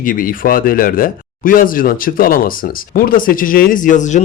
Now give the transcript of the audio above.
Gibi ifadelerde bu yazıcıdan çıktı alamazsınız. Burada seçeceğiniz yazıcının